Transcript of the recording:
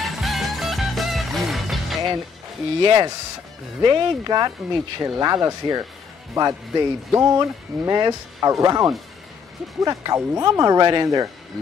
And yes, they got micheladas here, but they don't mess around. They put a caguama right in there.